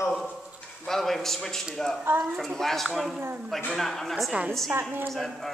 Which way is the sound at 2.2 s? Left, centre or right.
Centre.